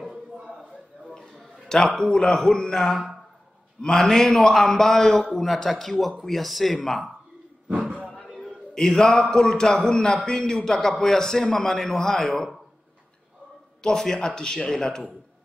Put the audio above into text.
Taqulahunna, maneno ambayo unatakiwa kuyasema. Idha qultahunna, pindi utakapoyasema maneno hayo, tafiat shi'latuhu.